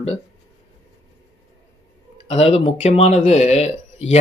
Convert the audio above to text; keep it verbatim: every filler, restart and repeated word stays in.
அதாவது முக்கியமானது.